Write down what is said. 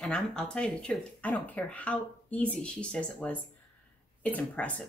And I'll tell you the truth, I don't care how easy she says it was. It's impressive.